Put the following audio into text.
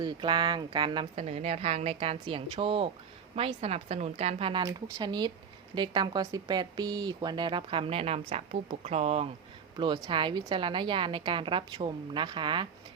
สื่อกลางการนำเสนอแนวทางในการเสี่ยงโชค ไม่สนับสนุนการพนันทุกชนิด เด็กต่ำกว่า 18 ปี ควรได้รับคำแนะนำจากผู้ปกครอง โปรดใช้วิจารณญาณในการรับชมนะคะ